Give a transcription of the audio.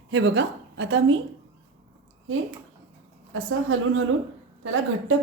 हे बघा, आता मी हे असं हलवून हलवून त्याला घट्ट.